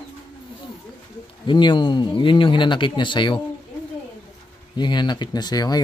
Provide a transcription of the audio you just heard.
Yun yung hinanakit niya sa'yo. Yun yung hinanakit niya sa'yo. Ngayon,